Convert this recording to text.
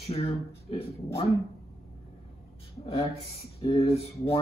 2 is 1. X is 1.